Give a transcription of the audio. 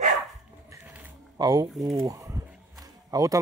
A outra.